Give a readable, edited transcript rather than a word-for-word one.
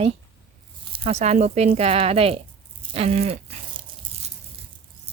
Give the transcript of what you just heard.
เฮาสานบ่เป็นก็ได้ อัน